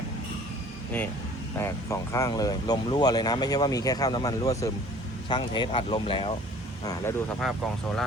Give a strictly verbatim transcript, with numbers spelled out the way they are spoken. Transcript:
นี่แตกสองข้างเลย ลมรั่วเลยนะ ไม่ใช่ว่ามีแค่คราบน้ำมันรั่วซึม ช่าง test อัดลมแล้ว อ่า แล้วดูสภาพกองโซล่า